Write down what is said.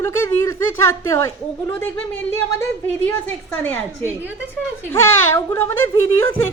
ওগুলোকে রিলসে ছাড়তে হয়, ওগুলো দেখবে মেনলি আমাদের ভিডিও সেকশনে আছে। ভিডিওতে ছেড়েছিলি? হ্যাঁ, ওগুলো আমাদের ভিডিও।